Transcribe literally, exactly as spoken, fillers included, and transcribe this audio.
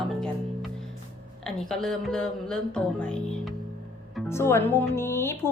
เหมือนกัน อันนี้ก็เริ่มเริ่มเริ่มโตใหม่ ส่วนมุมนี้